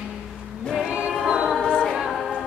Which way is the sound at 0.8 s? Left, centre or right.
Right.